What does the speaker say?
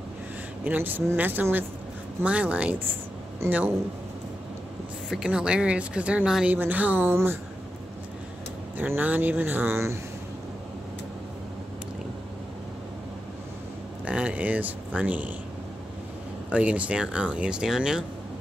You're not just messing with my lights. No. It's freaking hilarious because they're not even home. They're not even home. See? That is funny. Oh, you're going to stay on? Oh, you're going to stay on now?